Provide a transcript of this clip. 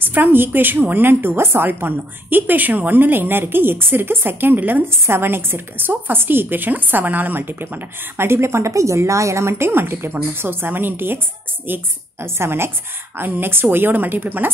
From equation 1 and 2வை solve பண்ணணும். Equation ஒன்னில் என்ன இருக்குது? எக்ஸ் இருக்குது. செகண்டில் வந்து 7x இருக்குது. ஸோ ஃபஸ்ட்டு ஈக்குவேஷனை செவனால் மல்டிப்ளை பண்ணுறேன். மல்டிப்ளை பண்ணுறப்ப எல்லா எலமெண்ட்டையும் மல்டிப்ளை பண்ணணும். So 7 into x, x 7x. Next ஒய்யோட மல்டிப்ளை பண்ணால்.